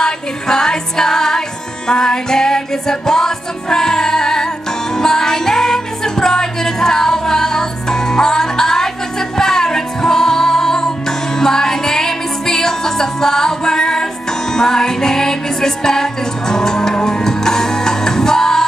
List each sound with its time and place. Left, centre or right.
0.0 s music: centre